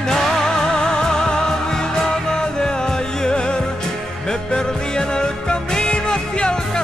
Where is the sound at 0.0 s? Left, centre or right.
Centre.